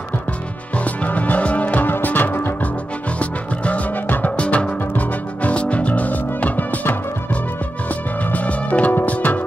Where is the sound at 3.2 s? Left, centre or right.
Left.